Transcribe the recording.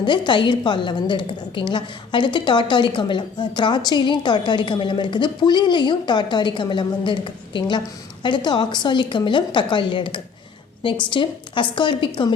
வந்து தயிர் பாலில் வந்து இருக்குது. ஓகேங்களா? அடுத்து டாட்டாரிக் அமிலம், திராட்சையிலையும் டாட்டாரிக் அமிலம் இருக்குது, புளியிலையும் டாட்டாரிக் அமிலம் வந்து இருக்குது. ஓகேங்களா? அடுத்து ஆக்சாலிக் அமிலம் தக்காளியில் இருக்குது. நெக்ஸ்ட்டு அஸ்கார்பிக் அமிலம்.